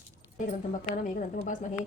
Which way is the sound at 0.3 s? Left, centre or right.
Left.